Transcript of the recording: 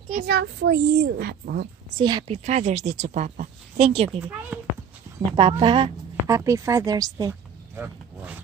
These are for you. Ah, oh, say Happy Father's Day to Papa. Thank you, baby. Na Papa, Happy Father's Day.